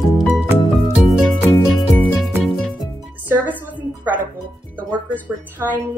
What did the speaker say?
The service was incredible. The workers were timely.